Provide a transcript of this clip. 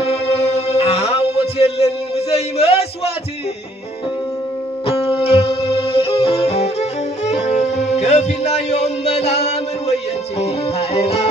ዓወት የለን ብዘይ መስዋእቲ ከፊልናዮም መላምን ወየንቲ።